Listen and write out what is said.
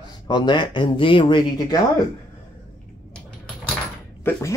on that, and they're ready to go. But we